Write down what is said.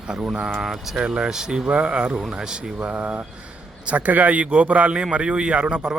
అరుణాచల శివ అరుణ శివ. చక్కగా ఈ గోపురాల్ని మరియు ఈ అరుణ పర్వత.